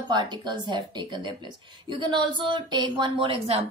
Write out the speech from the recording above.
Particles have taken their place. You can also take one more example.